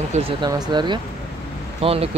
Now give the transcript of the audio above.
Ko'rsataman sizlarga. Polni.